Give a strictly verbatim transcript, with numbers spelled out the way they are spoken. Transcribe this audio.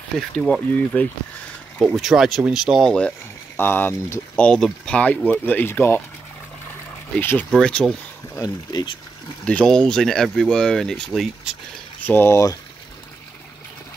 fifty watt U V, but we tried to install it and all the pipe work that he's got, it's just brittle and it's there's holes in it everywhere and it's leaked. So.